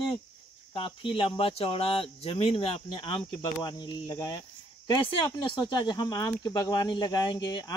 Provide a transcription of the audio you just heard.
काफ़ी लंबा चौड़ा जमीन में आपने आम की बागवानी लगाया, कैसे आपने सोचा कि हम आम की बागवानी लगाएंगे?